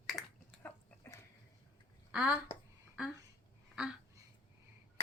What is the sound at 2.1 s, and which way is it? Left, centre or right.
Speech, centre.